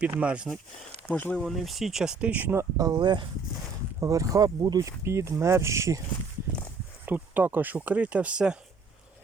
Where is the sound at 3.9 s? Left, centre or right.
Right.